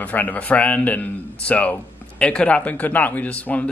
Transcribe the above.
A friend of a friend, and so it could happen, could not. We just wanted to